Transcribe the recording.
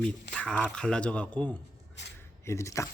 다 갈라져 갖고 애들이 딱.